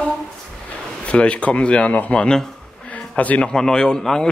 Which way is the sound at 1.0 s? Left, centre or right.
Left.